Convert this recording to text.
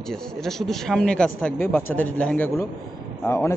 এটা শুধু সামনে কাজ থাকবে বাচ্চাদের লেহেঙ্গাগুলো অনেক।